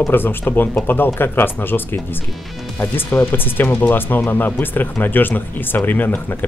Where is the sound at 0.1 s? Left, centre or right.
Left.